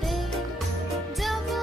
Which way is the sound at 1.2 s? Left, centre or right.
Centre.